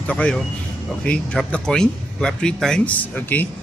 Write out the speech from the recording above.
Ito kayo. Okay, drop the coin. Clap three times. Okay.